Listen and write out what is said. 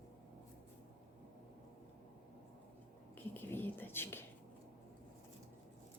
Такі квіточки.